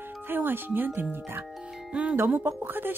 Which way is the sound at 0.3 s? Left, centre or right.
Right.